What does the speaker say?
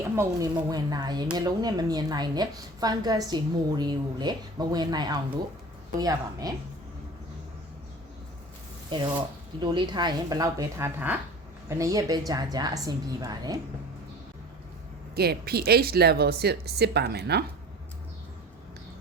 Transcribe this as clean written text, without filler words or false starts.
အမှုန်တွေမဝင်တာရယ်မျက်လုံးနဲ့မမြင်နိုင်တဲ့ fungus တွေမှိုတွေကိုလည်းမဝင်နိုင်အောင်လို့လုပ်ရပါမယ်အဲ့တော့ဒီလိုလေးထားရင်ဘလောက်ပဲထားထားဘယ်နှစ်ရက်ပဲကြာကြာအဆင်ပြေပါတယ်ကဲ pH level စစ်ပါမယ်နော်။